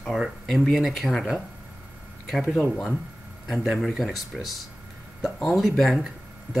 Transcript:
Are MBNA Canada, Capital One, and the American Express. The only bank that